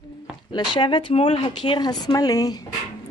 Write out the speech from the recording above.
לשבת מול הקיר השמאלי.